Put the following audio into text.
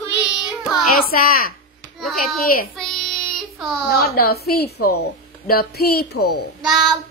People. Elsa, look at here. People. Not the people, the people. The.